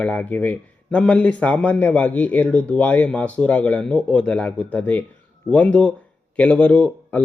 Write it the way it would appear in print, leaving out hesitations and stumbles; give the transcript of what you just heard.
ಗಳಾಗಿವೆ. ನಮ್ಮಲ್ಲಿ ಸಾಮಾನ್ಯವಾಗಿ ಎರಡು ದುವಾಯೆ ಮಾಸೂರಗಳನ್ನು ಓದಲಾಗುತ್ತದೆ. ಒಂದು, ಕೆಲವರು.